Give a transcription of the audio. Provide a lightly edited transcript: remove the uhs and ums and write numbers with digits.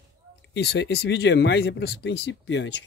Isso, esse vídeo é mais para os principiantes.